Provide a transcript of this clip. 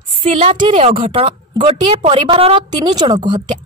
ସିଲାଟିରେ ଅଘଟଣ, ଗୋଟିଏ ପରିବାରର 3 ଜଣଙ୍କୁ ହତ୍ୟା।